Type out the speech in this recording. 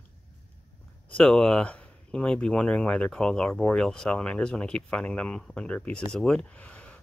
So, you might be wondering why they're called arboreal salamanders when I keep finding them under pieces of wood.